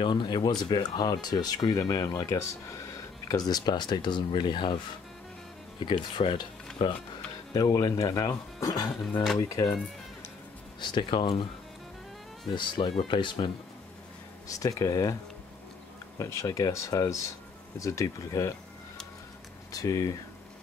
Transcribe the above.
On. It was a bit hard to screw them in, I guess, because this plastic doesn't really have a good thread, but they're all in there now. And now we can stick on this like replacement sticker here, which I guess is a duplicate to